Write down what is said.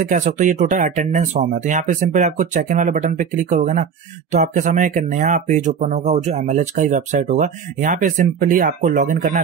कह सकते हो ये total attendance form है। तो यहाँ पे सिंपल आपको चेक इन वाले बटन पे क्लिक करोगे ना तो आपके सामने एक नया पेज ओपन होगा, वो जो MLH का ही वेबसाइट होगा। यहाँ पे सिंपली आपको लॉगिन करना है।